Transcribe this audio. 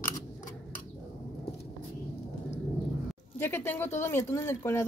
Ya que tengo todo mi atún en el colador,